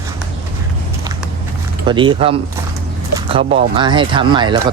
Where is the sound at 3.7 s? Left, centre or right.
Centre.